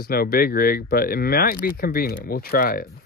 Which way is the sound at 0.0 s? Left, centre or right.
Left.